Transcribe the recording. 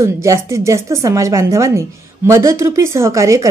जास्तीत जास्त समाज बांधवांनी मदतरूपी सहकार्य.